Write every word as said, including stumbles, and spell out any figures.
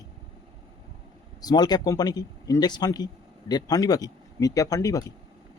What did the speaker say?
Small cap company কি, index fund কি, date ফান্ডই বা কি, মিড ক্যাপ ফান্ডই বা কি।